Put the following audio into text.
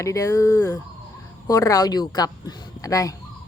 เด้อ พวกเราอยู่กับอะไร